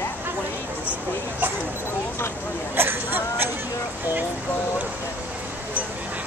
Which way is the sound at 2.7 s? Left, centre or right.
Right.